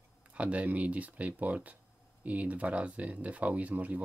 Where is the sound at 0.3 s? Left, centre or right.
Right.